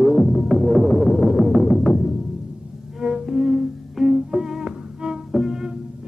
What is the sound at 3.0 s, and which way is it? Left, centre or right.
Music, centre.